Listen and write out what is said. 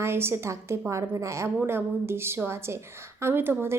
এসে থাকতে পারবে না, এমন এমন দৃশ্য আছে। আমি তোমাদের।